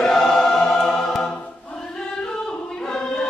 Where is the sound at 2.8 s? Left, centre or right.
Centre.